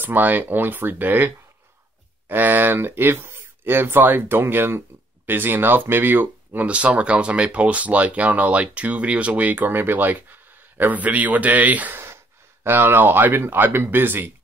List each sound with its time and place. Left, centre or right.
0.0 s speech: right
6.6 s speech: right
9.6 s speech: right
12.6 s speech: right